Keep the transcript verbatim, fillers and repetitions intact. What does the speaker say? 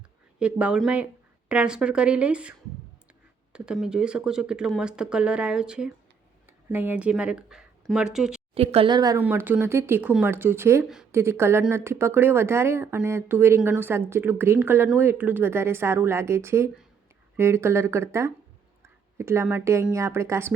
એક બાઉલમાં ટ્રાન્સફર કરી લઈશ. તો તમે જોઈ શકો છો કેટલો મસ્ત કલર આવ્યો છે. અને અહીંયા જે મારે મરચું છે તે કલરવાળું મરચું નથી, તીખું મરચું છે, તેથી કલર નથી પકડ્યો વધારે. અને તુવેર રીંગણનું શાક જેટલું ગ્રીન કલરનું હોય એટલું જ વધારે સારું લાગે છે રેડ કલર કરતાં. એટલા માટે અહીંયા આપણે કાશ્મીર.